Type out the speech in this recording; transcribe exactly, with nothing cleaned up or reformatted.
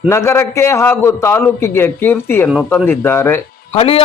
ನಗರಕ್ಕೆ ಹಾಗೂ ತಾಲೂಕಿಗೆ ಕೀರ್ತಿಯನ್ನು ತಂದಿದ್ದಾರೆ. ಹಳಿಯ.